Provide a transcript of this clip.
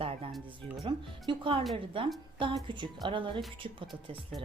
Diziyorum. Yukarıları da daha küçük, araları küçük patatesleri.